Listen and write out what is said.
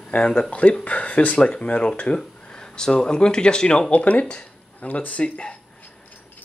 And the clip feels like metal too. So I'm going to just, open it and let's see.